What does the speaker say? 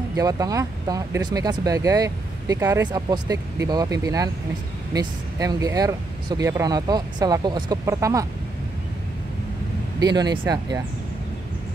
Jawa Tengah diresmikan sebagai Vikaris Apostolik di bawah pimpinan Miss MGR Soegijapranata selaku uskup pertama di Indonesia ya.